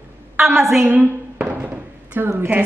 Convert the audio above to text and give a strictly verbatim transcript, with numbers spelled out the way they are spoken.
Amazing. Tell them we Okay.